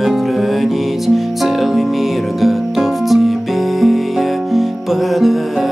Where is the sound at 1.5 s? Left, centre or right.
Centre.